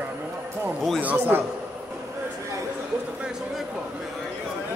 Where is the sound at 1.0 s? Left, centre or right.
Right.